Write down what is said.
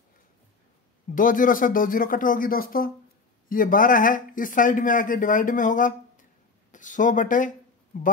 2 0 से 2 0 कट होगी दोस्तों, ये 12 है, इस साइड में आके डिवाइड में होगा 100 बटे।